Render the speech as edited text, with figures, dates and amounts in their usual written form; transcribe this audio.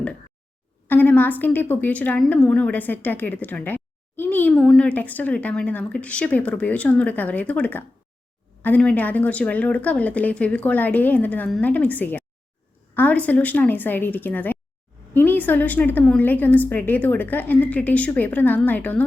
അങ്ങനെ masking tape ഉപയോഗിച്ച് രണ്ട് മൂണും ഇവിടെ സെറ്റാക്കി എടുത്തിട്ടുണ്ട്. ഇനി ഈ മൂണിന് ഒരു ടെക്സ്ചർ കിട്ടാൻ വേണ്ടി നമുക്ക് ടിഷ്യൂ പേപ്പർ ഉപയോഗിച്ച് ഒന്നുകൂടെ കവർ ചെയ്ത് കൊടുക്കാം. അതിനുവേണ്ടി ആദ്യം കുറച്ച് വെള്ളം കൊടുക്കുക. വെള്ളത്തിലേക്ക് ഫെവിക്കോൾ ആഡ് ചെയ്യുക. എന്നിട്ട് നന്നായിട്ട് മിക്സ് ചെയ്യുക. ആ ഒരു സൊല്യൂഷനാണ് ഈ സൈഡിൽ ഇരിക്കുന്നത്. ഇനി ഈ സൊല്യൂഷൻ എടുത്ത് മൂണിലേക്ക് ഒന്ന് സ്പ്രെഡ് ചെയ്ത് കൊടുക്കുക. എന്നിട്ട് ടിഷ്യൂ പേപ്പർ നന്നായിട്ടൊന്ന്